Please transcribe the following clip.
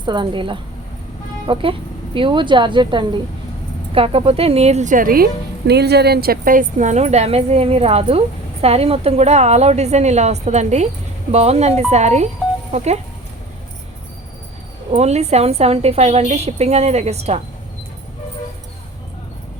వస్తుందండి ఇలా. Okay, pure georgette అండి. కాకపోతే నీల్ జరీ, నీల్ జరీ అని చెప్పే ఇస్తున్నాను, డ్యామేజ్ ఏమీ రాదు. శారీ మొత్తం కూడా all out design ఇలా వస్తుందండి. బాగుందండి శారీ. ఓకే, ఓన్లీ 775 అండి. షిప్పింగ్ అనేది ఎక్స్ట్రా.